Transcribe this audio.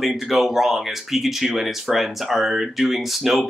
To go wrong as Pikachu and his friends are doing snow.